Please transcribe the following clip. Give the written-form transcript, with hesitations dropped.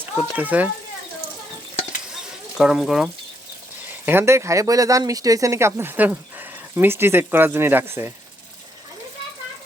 করতেছে গরম গরম। এখান থেকে খাইয়ে বলে যান মিষ্টি হয়েছে নাকি, আপনারা তো মিষ্টি চেক করার জন্য রাখছে।